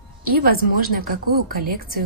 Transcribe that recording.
И, возможно, какую коллекцию.